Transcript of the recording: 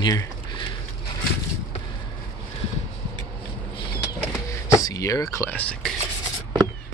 Here. Sierra Classic.